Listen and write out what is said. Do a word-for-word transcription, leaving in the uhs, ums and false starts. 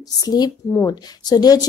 Sleep mode. So dia.